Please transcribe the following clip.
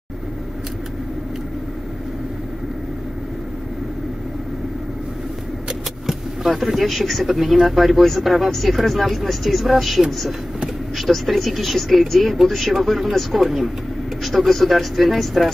Трудящихся подменена борьбой за права всех разновидностей извращенцев, что стратегическая идея будущего вырвана с корнем, что государственная